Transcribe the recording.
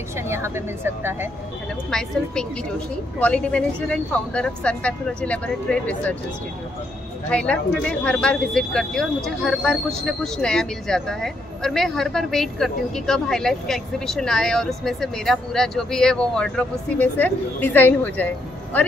यहाँ पे मिल सकता है। Hello, myself Pinky Joshi, quality manager and founder of Sun Pathology Laboratory Research Institute. High Life में मैं हर बार विजिट करती हूँ और मुझे हर बार कुछ न कुछ नया मिल जाता है और मैं हर बार वेट करती हूँ कि कब हाई लाइफ का एग्जीबिशन आए और उसमें से मेरा पूरा जो भी है वो वार्डरोब उसी में से डिज़ाइन हो जाए। और